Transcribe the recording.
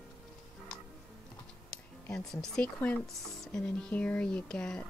And some sequins. And in here you get